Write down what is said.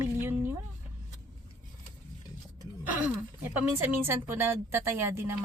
Milyon yun. Eh, paminsan-minsan po nagtataya din naman.